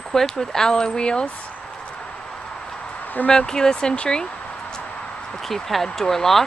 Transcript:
Equipped with alloy wheels, remote keyless entry, a keypad door lock.